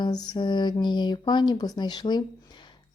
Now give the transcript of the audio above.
з однією пані, бо знайшли.